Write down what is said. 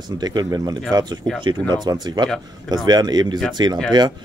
Deckeln, wenn man im Fahrzeug guckt, steht 120 Watt. Das wären eben diese 10 Ampere.